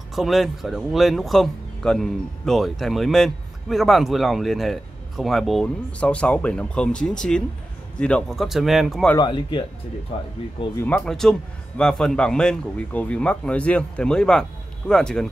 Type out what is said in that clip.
Không lên, khởi động không lên, nút không, cần đổi thay mới main. Quý vị các bạn vui lòng liên hệ 024 66 750 99. Di động cao cấp.vn có mọi loại linh kiện trên điện thoại Wiko ViewMax nói chung và phần bảng main của Wiko ViewMax nói riêng. Thay mới bạn, các bạn chỉ cần.